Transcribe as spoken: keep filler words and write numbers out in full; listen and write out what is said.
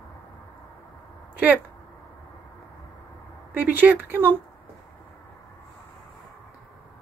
Chip. Baby Chip, come on.